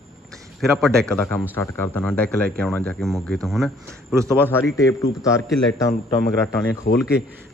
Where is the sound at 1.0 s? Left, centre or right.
Centre.